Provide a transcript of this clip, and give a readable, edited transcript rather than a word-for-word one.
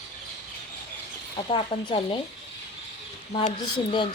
आता आपण चाललोय महादजी शिंदे.